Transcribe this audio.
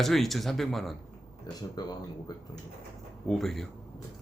야심에 2,300만 원. 야심뼈가 한 500 정도. 500이요?